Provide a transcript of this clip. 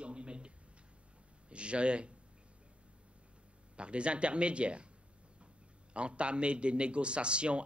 J'ai, par des intermédiaires, entamé des négociations.